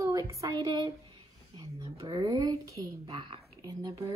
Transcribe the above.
excited. And the bird came back, and the bird